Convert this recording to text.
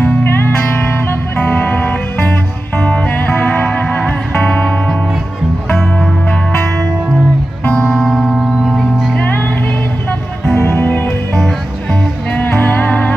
Kahit maputi na, kahit maputi na.